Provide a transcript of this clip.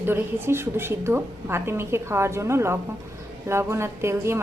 রেখেছি, শুধু সিদ্ধ ভাতে মেখে খাওয়ার জন্য লবণ আর তেল দিয়ে।